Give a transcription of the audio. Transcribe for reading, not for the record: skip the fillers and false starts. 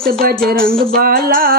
Bajrang Bala.